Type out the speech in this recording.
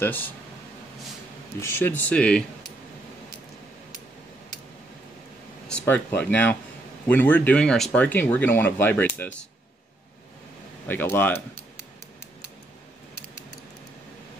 This, you should see a spark plug. Now, when we're doing our sparking, we're going to want to vibrate this like a lot.